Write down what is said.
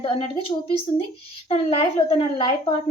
అన్నట్టుగా చూపిస్తుంది. తన లైఫ్లో తన లైఫ్ పార్ట్నర్.